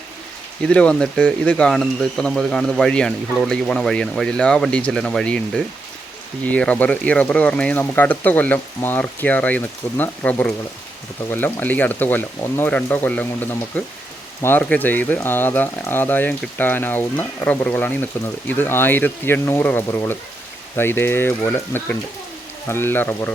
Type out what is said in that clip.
ഇതിൽ വന്നിട്ട് ഇത് കാണുന്നത്, ഇപ്പോൾ നമ്മൾ കാണുന്നത് വഴിയാണ്. ഈ ഫ്ലോറിലേക്ക് പോണ വഴിയാണ്. വഴി എല്ലാ വണ്ടിയും ചെല്ലണ വഴിയുണ്ട്. ഈ റബ്ബർ പറഞ്ഞു കഴിഞ്ഞാൽ നമുക്ക് അടുത്ത കൊല്ലം മാർക്കിയാറായി നിൽക്കുന്ന റബ്ബറുകൾ, അടുത്ത കൊല്ലം അല്ലെങ്കിൽ അടുത്ത കൊല്ലം ഒന്നോ രണ്ടോ കൊല്ലം കൊണ്ട് നമുക്ക് മാർക്ക് ചെയ്ത് ആദായം കിട്ടാനാവുന്ന റബ്ബറുകളാണ് ഈ നിൽക്കുന്നത്. ഇത് 1800 റബ്ബറുകൾ ഇതേപോലെ നിൽക്കുന്നുണ്ട്. നല്ല റബ്ബറുകൾ.